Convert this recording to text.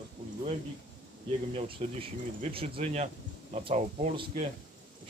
Gołębik. Jego miał 40 minut wyprzedzenia na całą Polskę.